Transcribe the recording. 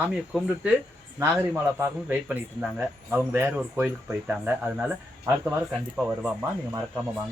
சாமியை கும்பிட்டுட்டு நாகரிமாலா பார்க்கணும்னு வெயிட் பண்ணிட்டு இருந்தாங்க. அவங்க வேற ஒரு கோயிலுக்கு போயிட்டாங்க. அதனால அடுத்த வாரம் கண்டிப்பாக வருவாம்மா, நீங்கள் மறக்காம வாங்க.